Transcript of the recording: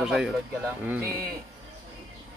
Sa'yo. Upload ka lang. Ti.